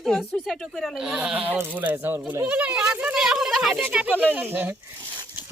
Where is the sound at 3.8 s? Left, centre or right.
Centre.